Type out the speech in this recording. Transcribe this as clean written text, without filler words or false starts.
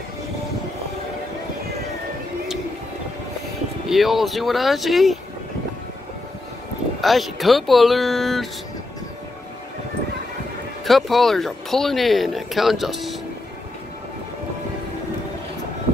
You all see what I see? I see cup haulers. Cup haulers are pulling in at Kansas.